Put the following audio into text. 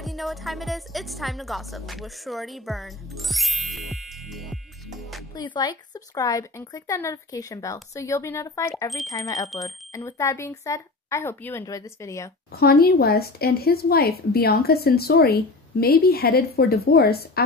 You know what time it is? It's time to gossip with Shorty Byrne. Please like, subscribe, and click that notification bell so you'll be notified every time I upload. And with that being said, I hope you enjoyed this video. Kanye West and his wife, Bianca Censori, may be headed for divorce.